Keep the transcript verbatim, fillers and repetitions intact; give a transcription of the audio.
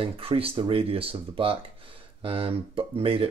Increased the radius of the back, um, but made it